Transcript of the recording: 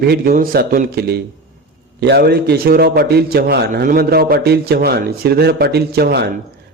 भेट घेऊन सांत्वन केले. यावेळी केशवराव पाटील चव्हाण, हनुमंतराव पाटील चव्हाण, श्रीधर पाटील चव्हाण.